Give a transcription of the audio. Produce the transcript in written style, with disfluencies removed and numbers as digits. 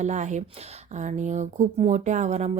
आहे आणि खूप मोठ्या आवारामध्ये.